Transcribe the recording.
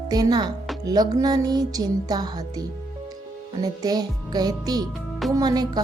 તેના લગ્નની ચિંતા હતી અને તે કહેતી, તું મને.